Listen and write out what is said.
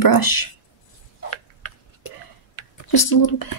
Brush. Just a little bit.